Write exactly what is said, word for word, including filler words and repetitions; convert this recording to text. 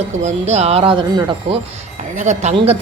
வந்து ஆராதனை நடக்கும். அழகாக தங்க.